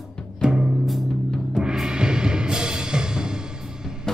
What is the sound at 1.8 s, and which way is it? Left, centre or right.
Music, right.